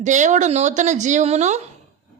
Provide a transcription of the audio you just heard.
దేవుడు నూతన జీవమును.